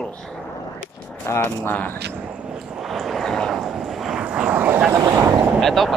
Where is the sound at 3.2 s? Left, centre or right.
Centre.